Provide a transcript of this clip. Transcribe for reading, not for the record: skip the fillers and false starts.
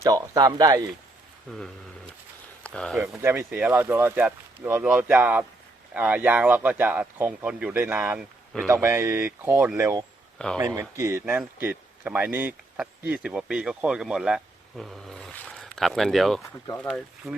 เจาะซ้ำได้อีก อืม เปลือกมันจะไม่เสียเราจะ ยางเราก็จะคงทนอยู่ได้นาน ไม่ต้องไปโค่นเร็ว อ๋อ ไม่เหมือนกรีดนะกรีดสมัยนี้สัก20กว่าปีก็โค่นกันหมดแล้ว อืม ครับงั้นเดี๋ยว มันเจาะได้ตรงนี้